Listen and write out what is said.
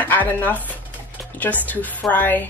Add enough just to fry.